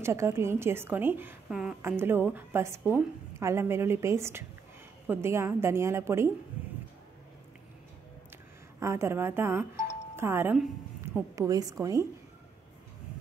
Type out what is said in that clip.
చక్కగా క్లీన్ చేసుకొని అందులో పసుపు, అల్లం వెల్లుల్లి పేస్ట్, కొద్దిగా ధనియాల పొడి, ఆ తర్వాత కారం, ఉప్పు వేసుకొని.